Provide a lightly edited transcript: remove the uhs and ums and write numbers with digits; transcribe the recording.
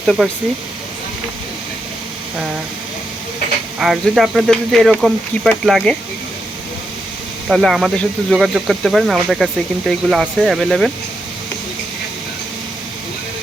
পারছি। আর যদি আপনাদের যদি এরকম কিপ্যাড লাগে তাহলে আমাদের সাথে যোগাযোগ করতে পারেন, আমাদের কাছে কিন্তু এগুলো আছে অ্যাভেলেবেল।